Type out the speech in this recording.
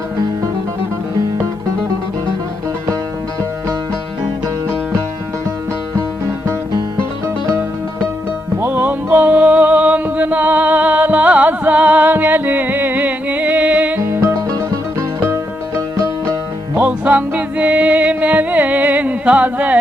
Boğum boğum gınalasan elini, olsan bizim evin taze.